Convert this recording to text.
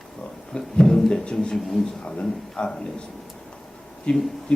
현대 정신분석학은 알아냈습니다.